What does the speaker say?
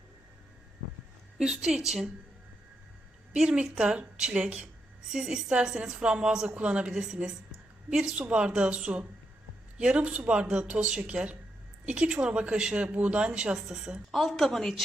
Üstü için bir miktar çilek, siz isterseniz frambuaz da kullanabilirsiniz. 1 su bardağı su, yarım su bardağı toz şeker, 2 çorba kaşığı buğday nişastası. Alt tabanı için.